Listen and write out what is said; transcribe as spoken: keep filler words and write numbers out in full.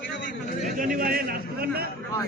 Johnny ভাই, last over না?